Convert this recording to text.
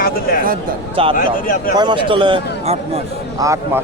চার দাঁত। কয় মাস চলে? 8 মাস। 8 মাস।